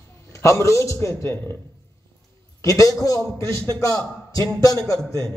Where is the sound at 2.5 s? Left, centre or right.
Left.